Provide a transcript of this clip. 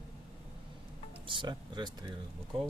Все, пристрій розблокований.